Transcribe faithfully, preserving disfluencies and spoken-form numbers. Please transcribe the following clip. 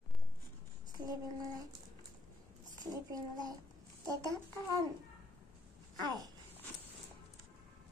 Sleeping lion, sleeping lion, letter N I.